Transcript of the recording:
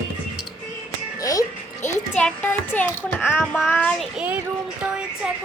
এই এই চেয়ারটা হচ্ছে এখন আমার, এই রুমটা হচ্ছে এখন।